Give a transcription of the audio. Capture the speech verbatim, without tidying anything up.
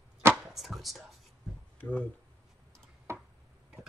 That's the good stuff. Good.